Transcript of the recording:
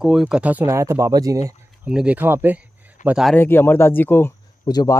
को कथा सुनाया था बाबा जी ने, हमने देखा वहाँ पे बता रहे हैं कि अमरदास जी को वो जो बात।